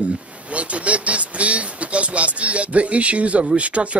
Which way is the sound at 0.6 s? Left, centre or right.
Right.